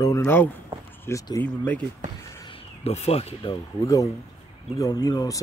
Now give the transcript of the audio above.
On and off just to even make it. But fuck it though. We're gonna, you know what I'm saying?